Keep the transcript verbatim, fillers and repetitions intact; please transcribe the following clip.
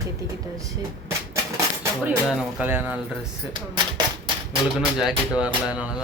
ஏற்றிக்கிட்டாச்சு. So இதான் நம்ம கல்யாண நாள் ட்ரெஸ்ஸு. ஆமாம். உங்களுக்கு இன்னும் ஜாக்கெட் வரல, அதனால.